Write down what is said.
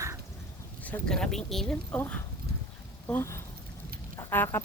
Sa grabing init, oh. Oh. Nakaka.